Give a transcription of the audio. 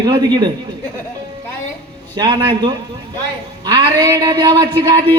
सगळं तिकीट. काय? शहा नाही तो. काय? अरे देवाची गादी.